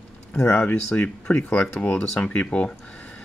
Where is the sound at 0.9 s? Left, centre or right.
Left.